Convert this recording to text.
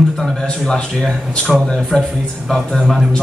100th anniversary last year. It's called Fred Fleet, about the man who was